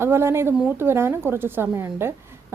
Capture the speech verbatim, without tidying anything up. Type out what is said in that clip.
അതുപോലെ തന്നെ ഇത് മൂത്ത് വരാനും കുറച്ച് സമയമുണ്ട്.